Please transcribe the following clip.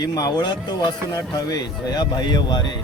मावळात वासना ठावे जया बाह्य वारे.